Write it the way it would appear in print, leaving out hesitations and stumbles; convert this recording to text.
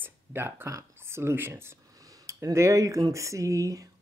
Solutions. And there you can see